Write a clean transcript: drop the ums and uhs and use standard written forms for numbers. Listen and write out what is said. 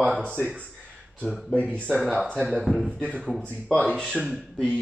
5 or 6 to maybe 7 out of 10 level of difficulty, but it shouldn't be